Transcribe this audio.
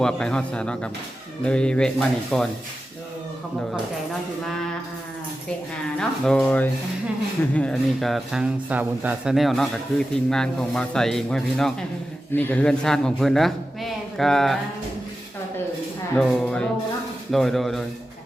ว่าไปฮอดสาเนาะกับเลยแวะมานี่ก่อน โดยขอบคุณขอบใจเนาะที่มาแวะหาเนาะ โดย อันนี้ก็ทางสาวบุญตา Channel เนาะก็คือทีมงานของบ่าวใส่เองพ่อพี่น้อง นี่ก็เฮือนชาติของเพิ่นเด้อ แม่น ก็ ต่อเติมค่ะ โดย เนาะ โดย